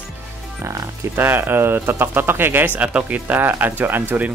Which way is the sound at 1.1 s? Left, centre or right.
Right.